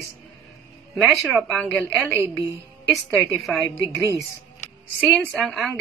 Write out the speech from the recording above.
Measure of angle LAB is 35 degrees. Since ang angle